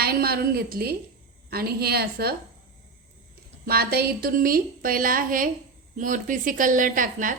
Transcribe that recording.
Line मारून घेतली आणि हे असं. मग आता इथून मी पहिला हे मोरपिसी कलर टाकणार.